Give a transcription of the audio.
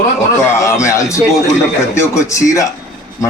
ఒక ఆమె అలసిపోకుండా ప్రతి ఒక్క చీర.